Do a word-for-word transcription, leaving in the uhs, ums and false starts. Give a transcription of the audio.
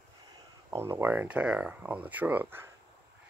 on the wear and tear on the truck.